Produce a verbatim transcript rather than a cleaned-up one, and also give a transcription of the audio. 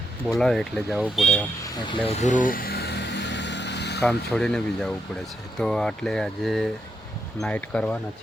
બોલાવે એટલે જવું પડે એમ. એટલે અધૂરું કામ છોડીને બી જવું પડે છે. તો આટલે આજે નાઇટ કરવાના છે.